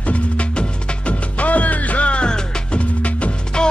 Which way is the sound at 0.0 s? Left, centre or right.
Left.